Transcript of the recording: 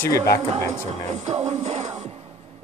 Should be a backup dancer, man.